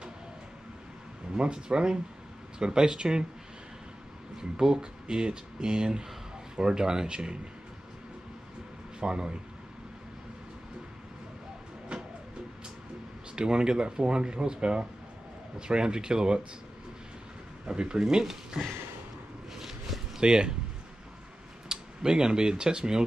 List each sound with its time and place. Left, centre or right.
1.3 s speech: right
4.4 s speech: centre
9.0 s speech: right
13.4 s speech: right
17.6 s speech: right
20.2 s speech: centre
21.6 s speech: centre